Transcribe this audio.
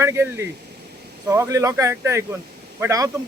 केल्ली सगली लोकां एकठांय करून, बट हांव तुमकां.